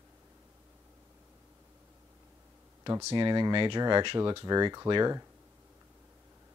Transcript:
Don't see anything major. Actually looks very clear.